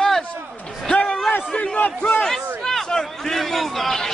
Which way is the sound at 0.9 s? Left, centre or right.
Left.